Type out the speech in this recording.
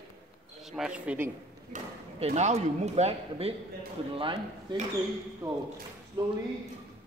Smash feeding. Okay, now you move back a bit to the line. Same thing. So slowly.